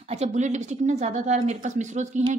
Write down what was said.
अच्छा, bullet lipstick ना ज़्यादातर मेरे पास मिस रोज़ की हैं।